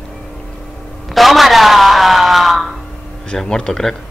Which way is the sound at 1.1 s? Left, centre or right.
Centre.